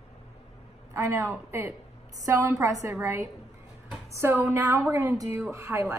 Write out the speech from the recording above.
I know, it's so impressive, right? So now we're gonna do highlight.